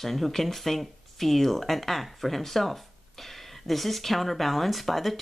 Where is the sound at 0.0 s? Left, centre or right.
Centre.